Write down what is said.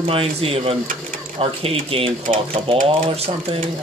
Reminds me of an arcade game called Cabal or something.